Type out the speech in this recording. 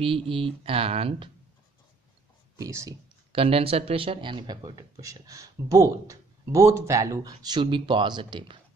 PE and PC, condenser pressure and evaporator pressure, both value should be positive.